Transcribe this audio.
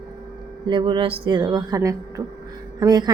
লেবুর রস দিয়ে দেবো এখানে একটু। আমি এখানে।